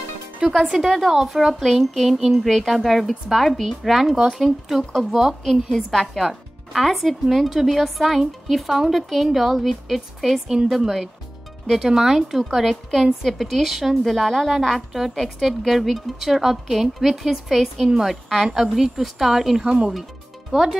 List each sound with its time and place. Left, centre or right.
0.6 s speech: centre
5.4 s speech: centre
10.5 s speech: centre
14.9 s speech: centre
18.3 s speech: centre
19.6 s speech: centre
20.5 s speech: centre